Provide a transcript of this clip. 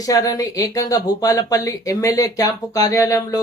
చేశారని ఏకంగా Bhupalpally MLA camp కార్యాలయంలో.